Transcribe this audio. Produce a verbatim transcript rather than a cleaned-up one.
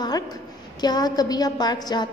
Park? क्या कभी आप पार्क जाते?